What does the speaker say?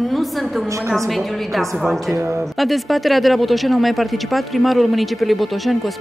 Nu sunt în mâna mediului de afaceri. La dezbaterea de la Botoșani au mai participat primarul municipiului Botoșani, Cosmin.